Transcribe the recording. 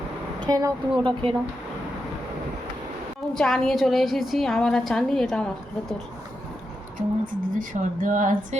খেয়ে নাও তুমি, ওটা খেয়ে নাও। এখন চা নিয়ে চলে এসেছি, আমার আর চা নেই, এটা আমার, এটা তোর। তোমার তো দুধের সর দেওয়া আছে।